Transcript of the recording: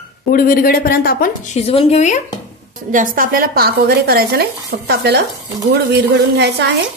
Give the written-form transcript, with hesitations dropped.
गूळ विरघळेपर्यंत आपण शिजवून घेऊया. जास्त आपल्याला पाक वगैरे करायचा नाही, फक्त आपल्याला गूळ विरघळून घ्यायचा आहे.